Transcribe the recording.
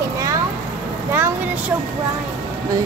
Now I'm gonna show Brian.